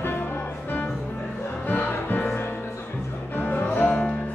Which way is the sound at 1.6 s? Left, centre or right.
Left.